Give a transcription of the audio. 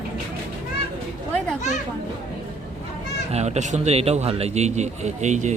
ওই দেখো, ওই কর্নার। হ্যাঁ, ওটা সুন্দর, এটাও ভালো লাগছে। এই যে।